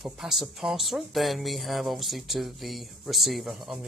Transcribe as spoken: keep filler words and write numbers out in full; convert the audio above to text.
For passive pass-through. Then we have obviously to the receiver on the